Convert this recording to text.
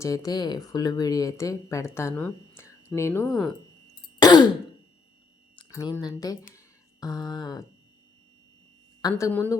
అయితే full video అయితే పెడతాను. నేను ఏంటంటే అంతకుముందు.